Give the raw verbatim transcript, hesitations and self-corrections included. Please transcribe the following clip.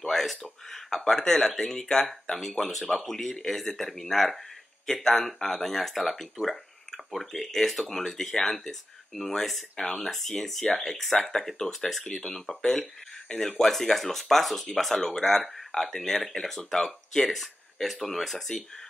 A esto. Aparte de la técnica, también cuando se va a pulir es determinar qué tan uh, dañada está la pintura, porque esto, como les dije antes, no es uh, una ciencia exacta que todo está escrito en un papel en el cual sigas los pasos y vas a lograr a tener el resultado que quieres. Esto no es así.